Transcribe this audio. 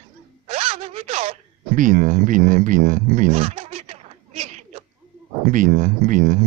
La anul viitor. Bine, bine, bine, bine. La anul viitor. Bine, bine.